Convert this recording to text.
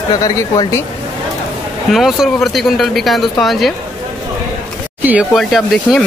प्रकार की क्वालिटी 900 रुपये प्रति क्विंटल बिका है दोस्तों आज ये। क्वालिटी आप देखिए।